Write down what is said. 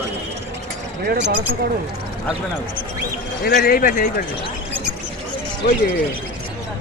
1200 করো। আসবে না। এবারে এই পাশে, এই পাশে, ওই যে।